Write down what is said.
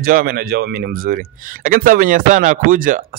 Mimi najua mimi ni mzuri, lakini sasa venye sana kuja.